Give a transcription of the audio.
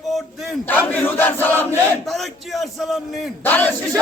Vote দিন, তানভীর হুদার সালাম নিন, তারেক জিয়ার সালাম নিন। ধানের শীষে।